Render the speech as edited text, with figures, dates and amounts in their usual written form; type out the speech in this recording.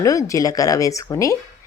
జీలకర్ర వేసుకొని.